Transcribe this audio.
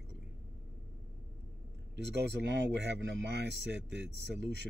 This goes along with having a mindset that solution.